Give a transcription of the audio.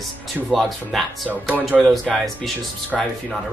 Two vlogs from that. So go enjoy those guys. Be sure to subscribe if you're not already.